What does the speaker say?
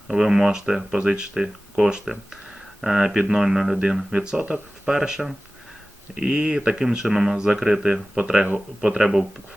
Ви можете позичити кошти під 0,01% вперше і таким чином закрити потребу в